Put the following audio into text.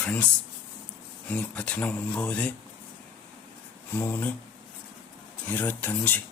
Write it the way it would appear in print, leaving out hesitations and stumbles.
Friends, இன்னைக்கு பார்த்தீங்கன்னா 9/3/25.